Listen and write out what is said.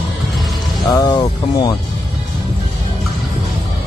Oh, come on.